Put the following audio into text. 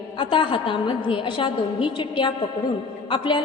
आता हातामध्ये अशा दोन्ही चिठ्ठ्या पकडून आपल्याला.